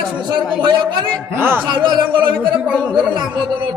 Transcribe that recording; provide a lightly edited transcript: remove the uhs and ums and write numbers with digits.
ସଂସାରକୁ ଭୟ କରି ଶାଳୁଆ ଜଙ୍ଗଲ ଭିତରେ ପ୍ରଭୁଙ୍କର ନାମ।